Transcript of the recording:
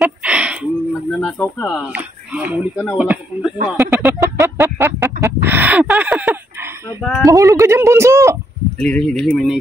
Kung nagnanakaw ka, mahuli ka na, wala ka pang nakuha. Baba. Mahulog ka dyan, bunso. Dali, dali, dali, may.